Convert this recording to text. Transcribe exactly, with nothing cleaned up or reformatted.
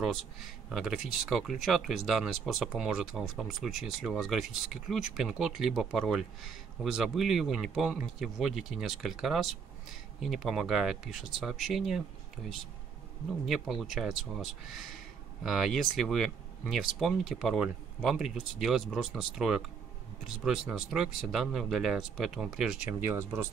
Графического ключа, то есть данный способ поможет вам в том случае, если у вас графический ключ, пин-код либо пароль. Вы забыли его, не помните, вводите несколько раз и не помогает, пишет сообщение, то есть ну, не получается у вас. Если вы не вспомните пароль, вам придется делать сброс настроек. При сбросе настроек все данные удаляются, поэтому прежде чем делать сброс